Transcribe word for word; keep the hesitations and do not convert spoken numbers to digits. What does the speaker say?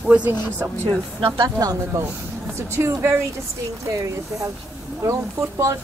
Was in use up to not that long ago. So two very distinct areas. They have their own football.